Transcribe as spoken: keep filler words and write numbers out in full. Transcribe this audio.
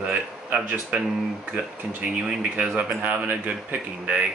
But I've just been continuing because I've been having a good picking day.